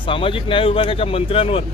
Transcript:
सामाजिक न्याय विभागाच्या मंत्र्यांवर.